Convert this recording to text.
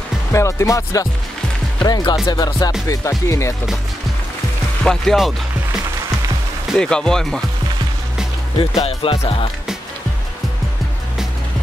Meillä otti Mazda renkaat sen verran säppiin tai kiinni, että vaihti auto. Liikaa voimaa. Yhtään ja fläsää.